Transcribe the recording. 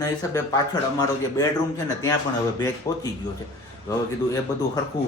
હિસાબે પાછળ અમારો જે બેડરૂમ છે ને ત્યાં પણ હવે ભેજ પહોંચી ગયો છે. તો હવે કીધું એ બધું સરખું.